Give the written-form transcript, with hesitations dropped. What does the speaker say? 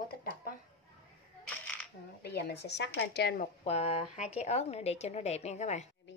Thích độc á. Bây giờ mình sẽ sắc lên trên hai trái ớt nữa để cho nó đẹp nha các bạn.